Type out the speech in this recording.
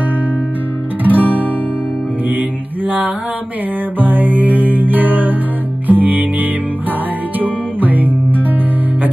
Nhìn lá me bay nhớ kỷ niệm hai chúng mình.